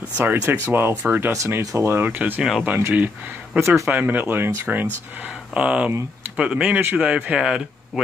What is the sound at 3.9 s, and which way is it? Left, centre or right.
Speech, right.